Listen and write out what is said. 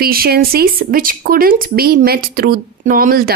Deficiencies which couldn't be met through normal diet.